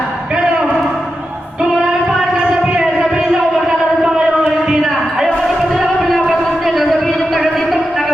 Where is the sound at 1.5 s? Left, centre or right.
Centre.